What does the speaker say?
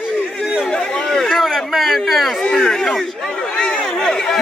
You feel that man down spirit, don't you?